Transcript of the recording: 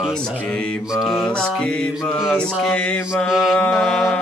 Schema, schema, schema.